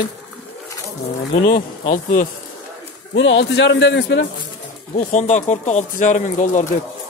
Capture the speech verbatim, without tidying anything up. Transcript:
Буну алты буну алты жарым дедиңиз беле? Бул Honda Accord'ду алты жарым миң доллар деп.